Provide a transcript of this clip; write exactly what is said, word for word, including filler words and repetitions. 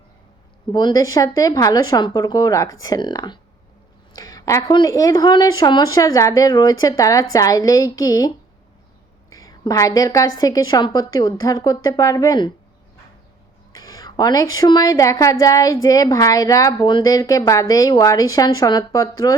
বোনদের সাথে ভালো সম্পর্কও রাখছেন না। এখন এ ধরনের সমস্যা যাদের রয়েছে তারা চাইলেই কি ভাইদের কাছ থেকে সম্পত্তি উদ্ধার করতে পারবেন? অনেক সময় দেখা যায় যে ভাইরা বোনদেরকে বাদেই ওয়ারিশান সনদপত্র।